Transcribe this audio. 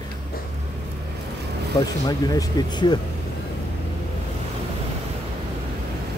Başıma güneş geçiyor.